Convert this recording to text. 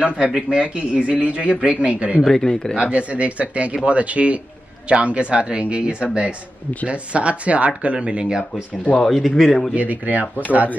Fabric में है कि इजीली जो ये ब्रेक नहीं करेगा। ब्रेक नहीं करेगा। आप जैसे देख सकते हैं कि बहुत अच्छी चाम के साथ रहेंगे ये सब बैग्स। 7 से 8 कलर मिलेंगे आपको इसके अंदर। वाह, ये दिख भी रहे हैं मुझे। ये दिख रहे हैं आपको 7 से